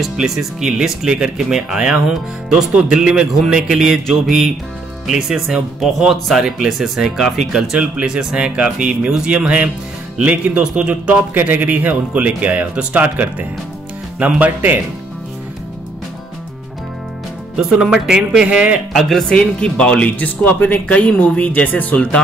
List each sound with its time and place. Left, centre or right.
0.0 s speech: centre
7.7 s speech: centre
10.1 s speech: right
10.6 s speech: centre
11.4 s speech: right
17.6 s speech: centre
18.9 s speech: centre
19.2 s speech: centre